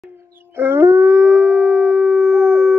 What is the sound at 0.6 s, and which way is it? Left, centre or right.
Howl, right.